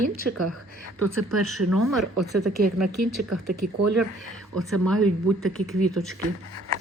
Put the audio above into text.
Кінчиках, то це перший номер, оце таке, як на кінчиках, такий колір, оце мають бути такі квіточки.